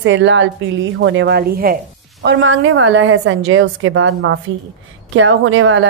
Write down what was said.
से लाल पीली होने वाली है और मांगने वाला है संजय उसके बाद माफ़ी। क्या होने वाला?